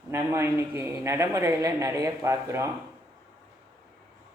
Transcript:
நம்ம இன்றைக்கி நடைமுறையில் நிறைய பார்க்குறோம்.